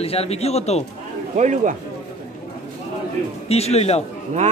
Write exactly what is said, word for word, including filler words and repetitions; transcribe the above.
আর বিক্রি কত? কইলু বা। ত্রিশ লইলাও। না।